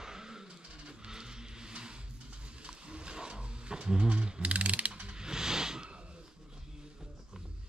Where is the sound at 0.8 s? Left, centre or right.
Centre.